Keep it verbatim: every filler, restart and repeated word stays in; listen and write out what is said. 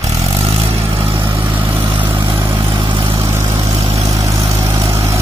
(no speech)